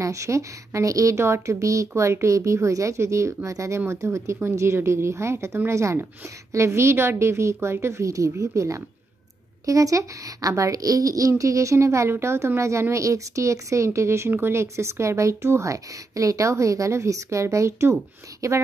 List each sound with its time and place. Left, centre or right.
0.0 s speech: right
1.2 s speech: right